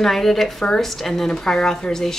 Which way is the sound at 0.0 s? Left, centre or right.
Centre.